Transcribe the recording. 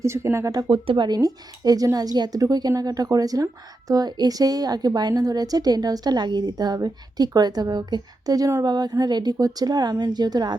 কিছু কেনাকাটা করতে পারিনি, এই জন্য আজকে এতটুকুই কেনাকাটা করেছিলাম। তো এসেই আগে বায়না ধরেছে টেন্ট হাউসটা লাগিয়ে দিতে হবে, ঠিক করে দিতে হবে ওকে। তো এই জন্য ওর বাবা এখানে রেডি করছিলো। আর আমি যেহেতু রাত।